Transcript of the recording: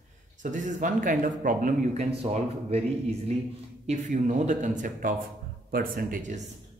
So this is one kind of problem you can solve very easily if you know the concept of percentages.